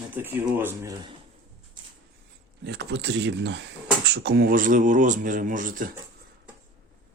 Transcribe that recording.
Не такі розміри, як потрібно. Якщо кому важливо розміри, можете.